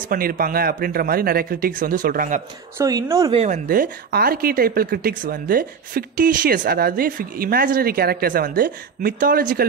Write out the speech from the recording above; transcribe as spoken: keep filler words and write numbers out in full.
பண்ணியிருப்பாங்க அப்படின்ற மாதிரி நிறைய கிரிட்டிக்ஸ் வந்து சொல்கிறாங்க. ஸோ இன்னொரு வே வந்து ஆர்கிடைப்பல் கிரிட்டிக்ஸ் வந்து ஃபிக்டிஷியஸ், அதாவது இமேஜினரி கேரக்டர்ஸை வந்து மித்தாலஜிக்கல்.